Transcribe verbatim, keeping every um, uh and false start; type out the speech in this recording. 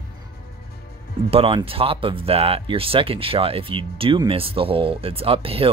But on top of that, your second shot, if you do miss the hole, it's uphill.